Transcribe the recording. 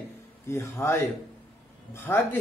कि हाय भाग्य।